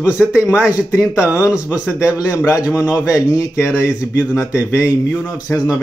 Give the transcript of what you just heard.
Se você tem mais de 30 anos, você deve lembrar de uma novelinha que era exibida na TV em 1990.